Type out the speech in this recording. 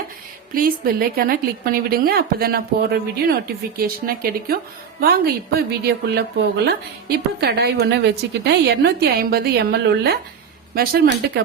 Please bell ஐக்கானை click பண்ணி விடுங்க. அப்பதான் நான் போடுற வீடியோ நோட்டிஃபிகேஷனாக கிடைக்கும். வாங்க இப்போ வீடியோக்குள்ளே போகலாம். இப்போ கடாய் ஒன்று வச்சுக்கிட்டேன். 250 ml உள்ள மெஷர்மெண்ட்டு.